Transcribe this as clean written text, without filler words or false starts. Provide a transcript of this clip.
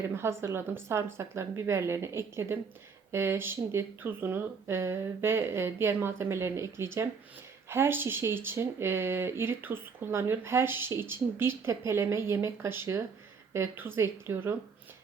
Hazırladım. Sarımsaklarını, biberlerini ekledim. Şimdi tuzunu ve diğer malzemelerini ekleyeceğim. Her şişe için iri tuz kullanıyorum. Her şişe için bir tepeleme yemek kaşığı tuz ekliyorum.